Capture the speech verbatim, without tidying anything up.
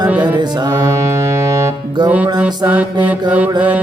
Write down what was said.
ग रे सा. गवळण सांगे गवळणी.